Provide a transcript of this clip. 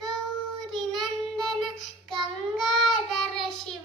Gauri Nandana Gangadhara Shiva.